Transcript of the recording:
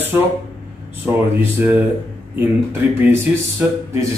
So it is in three pieces. This is